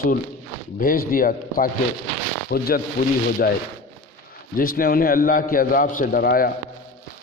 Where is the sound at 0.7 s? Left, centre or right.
Left.